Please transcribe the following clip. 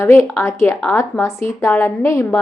ಆಕೆಯ ಆತ್ಮ ಸೀತಾಳನ್ನೇ.